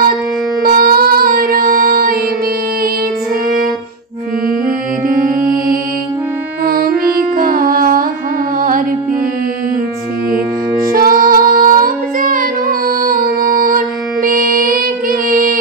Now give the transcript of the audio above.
বাড়াই মিছে, ফিরি আমি কাহার পিছে, সব যেন মোর।